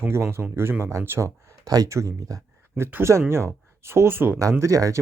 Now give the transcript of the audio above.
종교방송 요즘 많죠. 다 이쪽입니다. 근데 투자는요, 소수, 남들이 알지.